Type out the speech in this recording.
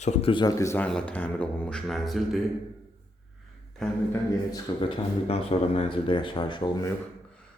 Çox gözəl dizaynla təmir olunmuş mənzildir. Təmirdən yeni çıxıb və təmirdən sonra mənzildə yaşayış olmayıb.